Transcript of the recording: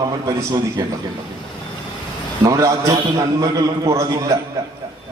നമ്മൾ പരിശോധിക്കേണ്ടത്. നമ്മുടെ രാജ്യത്ത് നന്മകൾക്ക് കുറവില്ല.